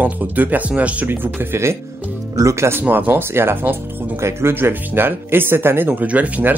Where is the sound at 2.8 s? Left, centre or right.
Right.